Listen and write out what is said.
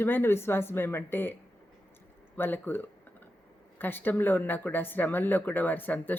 నిజమైన విశ్వాసం ఏమంటే వాళ్ళకు కష్టంలో ఉన్నా కూడా, శ్రమల్లో కూడా వారు సంతోష.